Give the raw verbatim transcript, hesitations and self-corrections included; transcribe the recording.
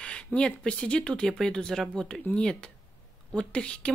Нет, посиди тут, я поеду за работу. Нет. Вот ты.